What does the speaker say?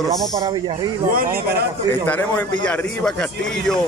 Vamos para Villarriba, vamos para Castillo. Estaremos en Villarriba, Castillo.